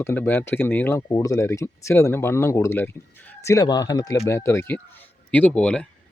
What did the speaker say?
ബാറ്ററിക്ക് നീളം കൂടുതലായിരിക്കും, ചിലതിന് വണ്ണം കൂടുതലായിരിക്കും. ചില വാഹനത്തിലെ ബാറ്ററിക്ക് ഇതുപോലെ.